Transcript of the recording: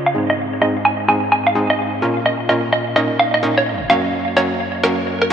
(no speech)